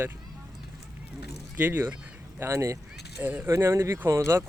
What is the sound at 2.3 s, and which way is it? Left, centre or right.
Speech, right.